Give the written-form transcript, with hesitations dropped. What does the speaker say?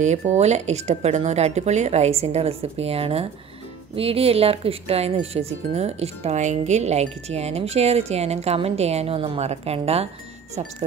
ഒരേപോലെ ഇഷ്ടപ്പെടുന്ന ഒരു അടിപൊളി റൈസിന്റെ റെസിപ്പിയാണ്. വീഡിയോ എല്ലാവർക്കും ഇഷ്ടമായെന്ന് വിശ്വസിക്കുന്നു. ഇഷ്ടമായെങ്കിൽ ലൈക്ക് ചെയ്യാനും ഷെയർ ചെയ്യാനും കമൻറ്റ് ചെയ്യാനും ഒന്നും മറക്കണ്ട. സബ്സ്ക്രൈബ്.